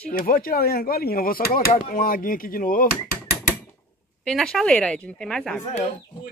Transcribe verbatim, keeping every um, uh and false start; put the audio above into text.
Eu vou tirar a lenha agora, eu vou só colocar uma aguinha aqui de novo. Tem na chaleira, Ed, não tem mais água. É.